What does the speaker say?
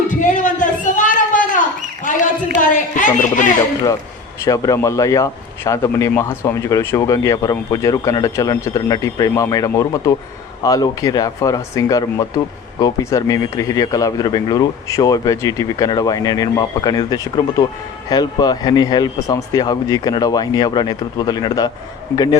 ಹೇಳುವಂತ ಸಮಾರಂಭನ ಆಯೋಜಿಸಿದ್ದಾರೆ. ಈ ಸಂದರ್ಭದಲ್ಲಿ ಡಾಕ್ಟರ್ ಶಬ್ರ ಮಲ್ಲಯ್ಯ, ಶಾಂತಮುನಿ ಮಹಾಸ್ವಾಮೀಜಿಗಳು, ಶಿವಗಂಗೆಯ ಪರಮ ಪೂಜ್ಯರು, ಕನ್ನಡ ಚಲನಚಿತ್ರ ನಟಿ ಪ್ರೇಮಾ ಮೇಡಮ್ ಅವರು ಮತ್ತು ಆಲೋಕಿ ರ್ಯಾಪರ್ ಸಿಂಗರ್ ಮತ್ತು ಗೋಪಿ ಸರ್ ಮಿಮಿಕ್ರಿ ಹಿರಿಯ ಕಲಾವಿದರು ಬೆಂಗಳೂರು, ಶೋಯಬ್ ಜಿಟಿವಿ ಕನ್ನಡ ವಾಹಿನಿಯ ನಿರ್ಮಾಪಕ ನಿರ್ದೇಶಕರು ಮತ್ತು help any help ಸಂಸ್ಥೆ ಹಾಗೂ ಜೀ ಕನ್ನಡ ವಾಹಿನಿಯವರ ನೇತೃತ್ವದಲ್ಲಿ ನಡೆದ ಗಣ್ಯ.